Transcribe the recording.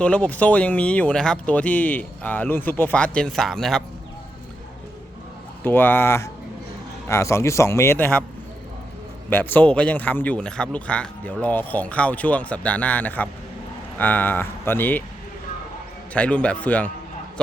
ตัวระบบโซ่ยังมีอยู่นะครับ ตัวที่รุ่น Superfast Gen 3 นะครับ ตัว 2.2 เมตรนะครับ แบบโซ่ก็ยังทำอยู่นะครับ ลูกค้า เดี๋ยวรอของเข้าช่วงสัปดาห์หน้านะครับ ตอนนี้ ใช้รุ่นแบบเฟือง